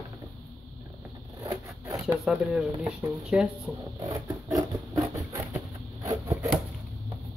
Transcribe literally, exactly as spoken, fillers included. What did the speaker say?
Сейчас обрежу лишние части.